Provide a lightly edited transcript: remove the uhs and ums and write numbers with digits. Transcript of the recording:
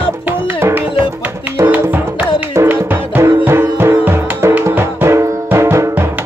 फूल bill पत्तियां सुनर चढ़ावे।